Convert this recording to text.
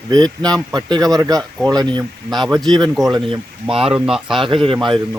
Vietnam പട്ടികവർഗ കോളനിയും നവജീവൻ കോളനിയും മാറുന്ന സാഹചര്യമായിരുന്നു.